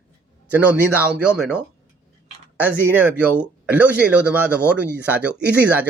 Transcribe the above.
ကျွန်တော်မြင်သာအောင်ပြောမယ်နော်။ NCA နဲ့မပြောဘူး။အလုပ်ရှင်အလုပ်သမားသဘောတူညီစာချုပ် EC စာချုပ်။